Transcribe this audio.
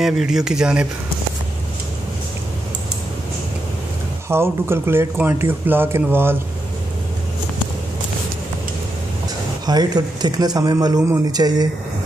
Video की जानिब। How to calculate quantity of block in wall. Height और thickness हमें मालूम होनी चाहिए।